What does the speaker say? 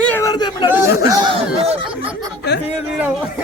വെറുതെ.